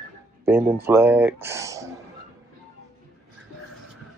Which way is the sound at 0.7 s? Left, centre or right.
Centre.